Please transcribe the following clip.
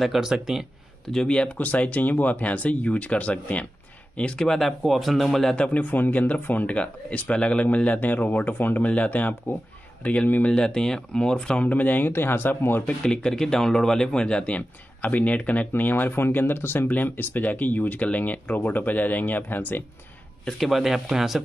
कर सकते हैं। तो जो भी आपको साइज चाहिए वो आप यहाँ से यूज कर सकते हैं। इसके बाद आपको ऑप्शन मिल जाता है अपने फ़ोन के अंदर फ़ॉन्ट का। इस पर अलग अलग मिल जाते हैं, रोबोटो फ़ॉन्ट मिल जाते हैं आपको, रियलमी मिल जाते हैं। मोर फ़ॉन्ट में जाएंगे तो यहाँ से आप मोर पे क्लिक करके डाउनलोड वाले मिल जाते हैं। अभी नेट कनेक्ट नहीं है हमारे फ़ोन के अंदर तो सिंपली हम इस पर जाके यूज कर लेंगे, रोबोटो पे जा जाएंगे आप यहाँ से। इसके बाद आपको यहाँ से।